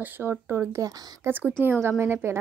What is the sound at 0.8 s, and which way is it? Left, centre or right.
Speech, right.